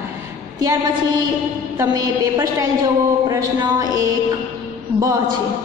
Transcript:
ત્યાર પછી તમે પેપર સ્ટાઇલ જુઓ, પ્રશ્ન 1 બ છે.